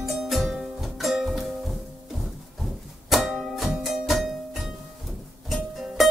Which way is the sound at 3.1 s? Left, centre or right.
Centre.